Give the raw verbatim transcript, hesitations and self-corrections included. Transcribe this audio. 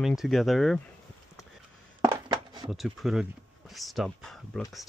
Coming together. So to put a stump, a block stump.